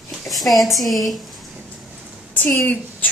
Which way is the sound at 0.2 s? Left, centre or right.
Centre.